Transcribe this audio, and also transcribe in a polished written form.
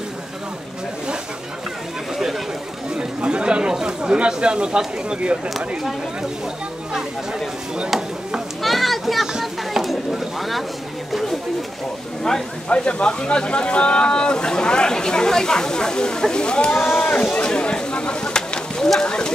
はい、じゃあ巻き菓子巻きます。